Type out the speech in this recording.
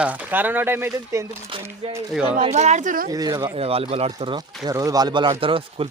Corona time అయితే 10th. ఇగో. Volleyball ఆడుతురు. ఇది ఈడ వాలీబాల్ ఆడుతారు. ఇక రోజు వాలీబాల్ ఆడతారు స్కూల్.